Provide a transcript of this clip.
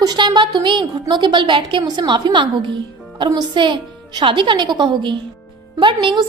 कुछ टाइम बाद तुम ही घुटनों के बल बैठ के मुझसे माफी मांगोगी और मुझसे शादी करने को कहोगी। बट निंगू।